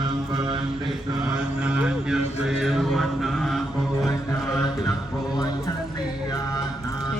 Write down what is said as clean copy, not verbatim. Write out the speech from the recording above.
Paṇḍitānañca sevanā, pūjā ca pūjanīyānaṃ,